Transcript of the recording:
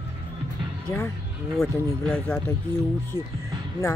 Да, вот они глаза, такие ухи. На.